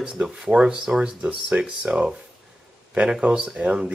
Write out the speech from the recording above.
The Four of Swords, the Six of Pentacles, and